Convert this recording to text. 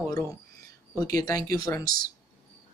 வரும். Okay, thank you friends.